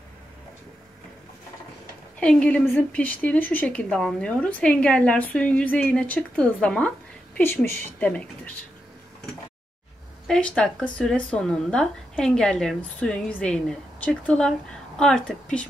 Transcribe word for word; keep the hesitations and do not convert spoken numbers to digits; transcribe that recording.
Hengelimizin piştiğini şu şekilde anlıyoruz. Hengeller suyun yüzeyine çıktığı zaman pişmiş demektir. beş dakika süre sonunda hengellerimiz suyun yüzeyine çıktılar. Artık pişmiş.